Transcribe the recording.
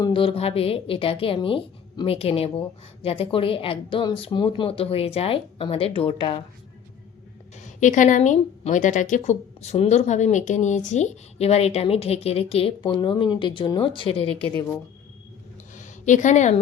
সুন্দরভাবে এটাকে আমি মেখে নেব, যাতে করে একদম স্মুথ মতো হয়ে যায় আমাদের ডোটা। এখানে আমি ময়দাটাকে খুব সুন্দরভাবে মেখে নিয়েছি। এবার এটা আমি ঢেকে রেখে 15 মিনিটের জন্য ছেড়ে রেখে দেব। এখানে আমি